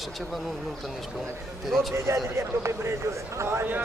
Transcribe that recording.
Așa ceva nu întâlnești pe un teren civilizat de fotbal.